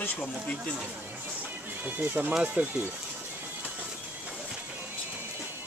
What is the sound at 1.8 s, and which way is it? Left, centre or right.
Speech, right.